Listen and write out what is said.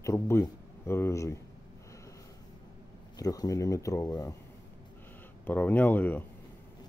Трубы рыжей, 3-миллиметровая. Поравнял ее.